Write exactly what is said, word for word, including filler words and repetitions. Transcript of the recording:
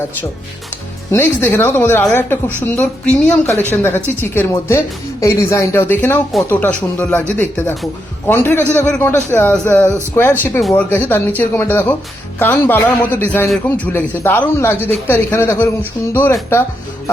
যাচ্ছ। নেক্সট দেখে নাও, তোমাদের আরও একটা খুব সুন্দর প্রিমিয়াম কালেকশন দেখাচ্ছি চিকের মধ্যে। এই ডিজাইনটাও দেখে নাও, কতটা সুন্দর লাগছে দেখতে। দেখো, কণ্ঠের কাছে দেখো এরকম একটা স্কোয়ার শেপে ওয়ার্ক গেছে, তার নিচে এরকম একটা দেখো কান বালার মতো ডিজাইন এরকম ঝুলে গেছে, দারুণ লাগছে দেখতে। আর এখানে দেখো এরকম সুন্দর একটা।